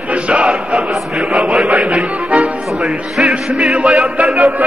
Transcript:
Жаркого с мировой войны. Слышишь, милая, далеко.